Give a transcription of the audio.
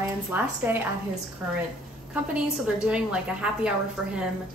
Ryan's last day at his current company, so they're doing like a happy hour for him.